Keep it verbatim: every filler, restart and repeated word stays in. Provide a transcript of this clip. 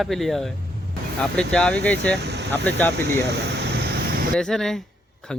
પી લઈએ હવે. આપણી ચા આવી ગઈ છે, આપણે ચા પી લઈએ હવે. આપણે છે ને.